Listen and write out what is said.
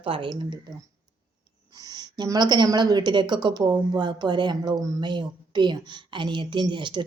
പറയുന്നുണ്ട് കേട്ടോ. നമ്മളൊക്കെ നമ്മളെ വീട്ടിലേക്കൊക്കെ പോകുമ്പോൾ അതുപോലെ നമ്മളെ ഉമ്മയും ഉപ്പയും അനിയത്തിയും ജ്യേഷ്ഠ.